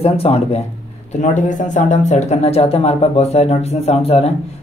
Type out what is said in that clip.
Sound पे। तो notification sound हम सेट करना चाहते हैं, हमारे पास बहुत सारे नोटिफिकेशन साउंड्स आ रहे हैं।